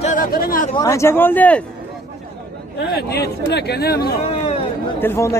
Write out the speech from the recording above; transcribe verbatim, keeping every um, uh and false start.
Qanchaga oldingiz? Telefonda.